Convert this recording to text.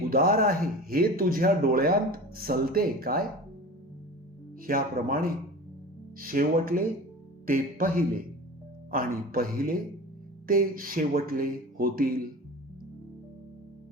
उदार आहे हे तुझ्या डोळ्यांत सलते काय? ह्याप्रमाणे शेवटले ते पहिले आणि पहिले ते शेवटले होतील.